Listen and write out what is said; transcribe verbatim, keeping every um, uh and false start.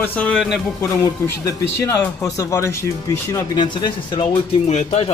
O să ne bucurăm oricum și de piscina, o să vă arăt și piscina, bineînțeles, este la ultimul etaj.